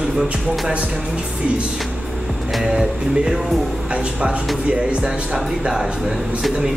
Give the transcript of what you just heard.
Eu te confesso que é muito difícil. Primeiro, a gente parte do viés da estabilidade, né? Você também.